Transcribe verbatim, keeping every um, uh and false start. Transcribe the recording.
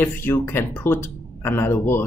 If you can put another word.